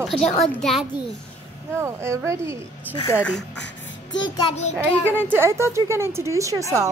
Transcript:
Put it on Daddy. No, I already to Daddy. Dear Daddy. Are you gonna? I thought you were gonna introduce yourself.